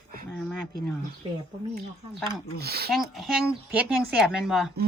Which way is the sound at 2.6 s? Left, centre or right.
Right.